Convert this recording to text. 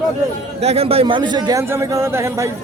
দেখেন ভাই, মানুষের জ্ঞান জামের কারণে দেখেন ভাই।